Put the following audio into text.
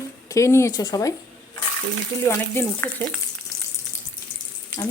খেয়ে নিয়েছো সবাই? এই মিটুলি অনেকদিন উঠেছে। আমি।